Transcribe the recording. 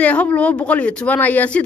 Hob 210 ayaa si.